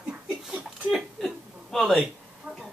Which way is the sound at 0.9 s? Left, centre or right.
Centre.